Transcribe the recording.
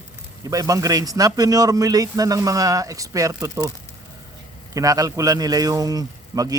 Iba-ibang grains na pinormulate na ng mga eksperto to. Kinakalkula nila yung